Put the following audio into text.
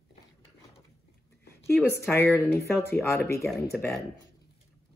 He was tired and he felt he ought to be getting to bed.